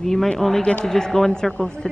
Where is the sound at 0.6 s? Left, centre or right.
Left.